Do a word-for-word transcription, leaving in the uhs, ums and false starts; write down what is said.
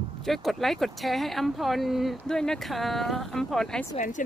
ช่วยกดไลค์กดแชร์ให้อัมพรด้วยนะคะอัมพรไอซ์แลนด์